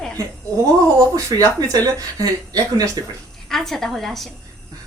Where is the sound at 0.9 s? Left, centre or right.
Right.